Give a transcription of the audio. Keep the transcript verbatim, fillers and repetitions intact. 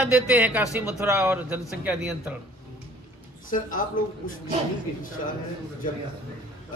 देते हैं काशी मथुरा और जनसंख्या नियंत्रण। सर, आप लोग उस मुहिम के हिस्सा हैं जब।